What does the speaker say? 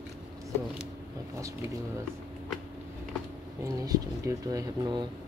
So my first video was finished due to I have no